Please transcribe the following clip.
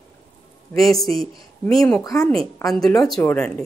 వేసి మీ ముఖాన్ని అందులో చూడండి.